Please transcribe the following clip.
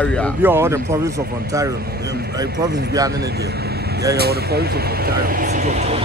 Obi a ɔwɔ the province of Ontario no, province biara ne ne deɛ. Yɛyɛ wɔ the province of Ontario, City of Toronto.